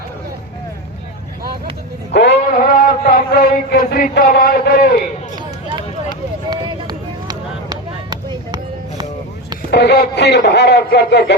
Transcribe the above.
कोण होणार तांबळी केसरीचा मानकरी? प्रगतशील महाराष्ट्राचं.